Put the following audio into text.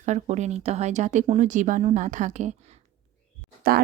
করে নিতে হয়, যাতে কোনো জীবাণু না থাকে। তার।